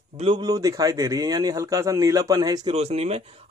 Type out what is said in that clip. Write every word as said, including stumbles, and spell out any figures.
Blue blue दिखाई दे रही है, यानी हल्का सा नीलापन है इसकी रोशनी में।